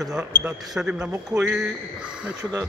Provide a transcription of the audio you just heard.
Da ti sedim na muku i neću da.